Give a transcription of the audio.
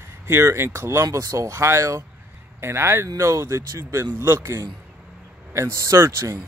Here in Columbus, Ohio. And I know that you've been looking and searching.